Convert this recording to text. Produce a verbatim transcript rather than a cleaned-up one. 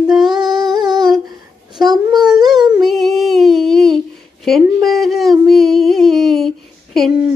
சம்மதமே செண்பகமே.